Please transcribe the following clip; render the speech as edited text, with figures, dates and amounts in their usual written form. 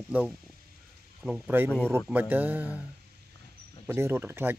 នៅក្នុងព្រៃនឹងរត់មិនទៅនេះរត់អត់ខ្លាច។